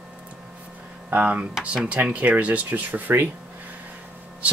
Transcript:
Some 10K resistors for free.